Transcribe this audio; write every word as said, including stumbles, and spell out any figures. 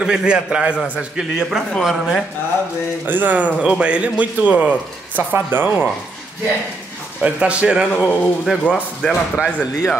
Ele ali atrás, ó, você acha que ele ia pra fora, né? Ah, velho. Não, oh, mas ele é muito, ó, safadão, ó. Ele tá cheirando o, o negócio dela atrás ali, ó.